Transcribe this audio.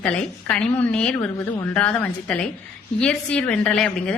தலை, கனிமுன் நேர் வருவது ஒன்றாத வஞ்சித்தலை, இயற்சீர் வென்றலை அப்படிங்கிறது.